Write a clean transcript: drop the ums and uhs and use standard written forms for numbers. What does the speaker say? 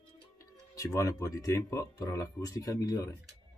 Ci vuole un po' di tempo, però l'acustica è migliore.